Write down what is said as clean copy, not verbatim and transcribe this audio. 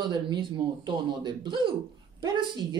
Del mismo tono de blue, pero sigue.